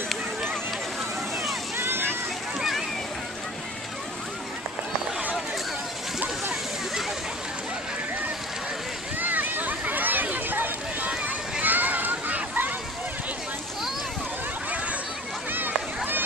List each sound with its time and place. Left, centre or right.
1.8 s boat: right
9.2 s a sound: right
11.6 s water: right